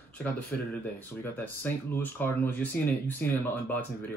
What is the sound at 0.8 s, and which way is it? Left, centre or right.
Speech, centre.